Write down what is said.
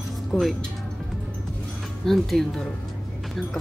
すごい、なんて言うんだろう、なんか。